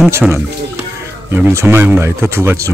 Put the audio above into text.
3,000원. 여기는 점화용 라이터 두 가지.